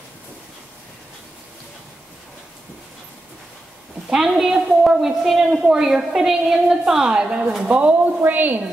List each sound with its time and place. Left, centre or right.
4.1 s a woman's voice: centre
7.6 s a woman's voice: right